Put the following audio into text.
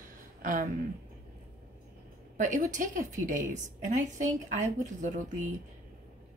But it would take a few days, and I think I would literally